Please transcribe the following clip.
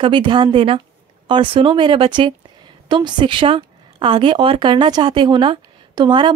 कभी ध्यान देना। और सुनो मेरे बच्चे, तुम शिक्षा आगे और करना चाहते हो ना, तुम्हारा।